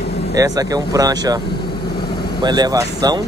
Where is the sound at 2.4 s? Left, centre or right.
Centre.